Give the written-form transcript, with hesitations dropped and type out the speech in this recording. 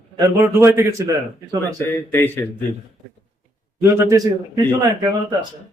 এরপরে দুবাইতে গেছিলেন, পিছনে আছে। 23-এ, জি। 2023-এ, পিছনে ক্যামেরাতে আছে।